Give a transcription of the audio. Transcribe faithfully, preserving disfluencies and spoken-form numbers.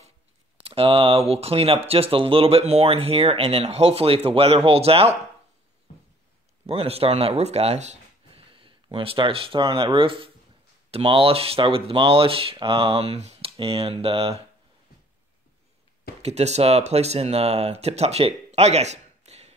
Uh, we'll clean up just a little bit more in here, and then hopefully if the weather holds out, we're gonna start on that roof, guys. We're gonna start, start on that roof, demolish, start with the demolish, um, and, uh, get this, uh, place in, uh, tip-top shape. All right, guys.